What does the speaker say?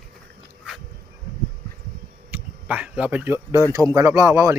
ไปเราไปเดินชมกันรอบๆว่าวัน